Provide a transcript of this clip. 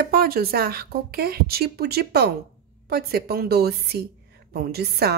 Você pode usar qualquer tipo de pão, pode ser pão doce, pão de sal.